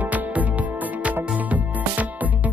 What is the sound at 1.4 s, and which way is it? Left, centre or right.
Music, right.